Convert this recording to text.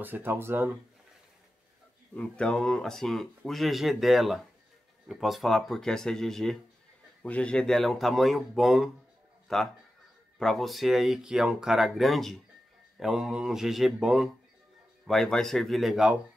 Você tá usando. Então, assim, o GG dela, eu posso falar porque essa é GG. O GG dela é um tamanho bom, tá? Pra você aí que é um cara grande, é um GG bom, vai servir legal.